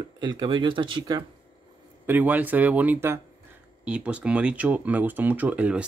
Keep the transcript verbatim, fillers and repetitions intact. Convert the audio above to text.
El cabello de esta chica, pero igual se ve bonita. Y pues como he dicho, me gustó mucho el vestido.